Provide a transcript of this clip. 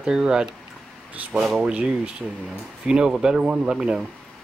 There, I just what I've always used. You know, if you know of a better one, let me know.